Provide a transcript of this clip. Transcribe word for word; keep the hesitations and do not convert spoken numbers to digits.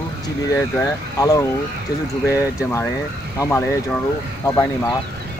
ကြည့်ပေးတဲ့အတွက်အားလုံးကိုကျေးဇူးအထူးပဲတင်ပါတယ်။နောက်မှလည်းကျွန်တော်တို့နောက်ပိုင်းတွေမှာ